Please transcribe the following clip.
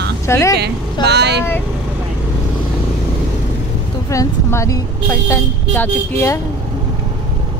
चले, बाय। तो फ्रेंड्स हमारी पलटन जा चुकी है।